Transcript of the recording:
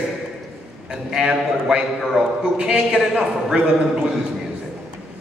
An ample white girl who can't get enough of rhythm and blues music.